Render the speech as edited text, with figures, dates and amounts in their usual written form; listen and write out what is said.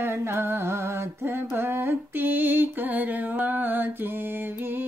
નાથ ભક્તિ કરવા જેવી.